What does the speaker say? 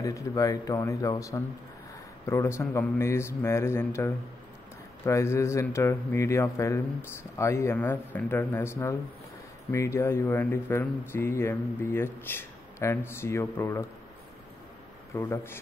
Edited by Tony Lawson. Production companies Marriage Enterprises, Intermedia Films, IMF International Media, UND Film GmbH and CO Production.